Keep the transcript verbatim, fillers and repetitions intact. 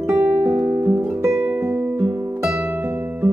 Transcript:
(no speech)